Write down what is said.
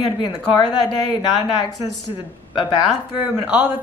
You had to be in the car that day, not access to a bathroom and all the